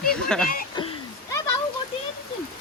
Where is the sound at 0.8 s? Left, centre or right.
Centre.